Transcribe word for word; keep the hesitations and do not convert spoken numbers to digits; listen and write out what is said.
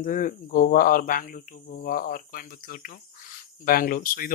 Goa or Bangalore to Goa or Coimbatore to Bangalore. So இது.